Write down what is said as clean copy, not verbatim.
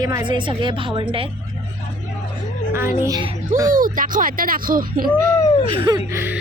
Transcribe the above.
हे माझे सगळे भावंड आहेत आणि दाखव, आता दाखव.